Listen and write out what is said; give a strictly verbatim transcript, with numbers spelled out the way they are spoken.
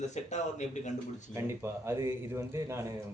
Set ஆகுதுன்னு எப்படி கண்டுபிடிச்சிங்க? கண்டிப்பாக அது இது வந்து நான்.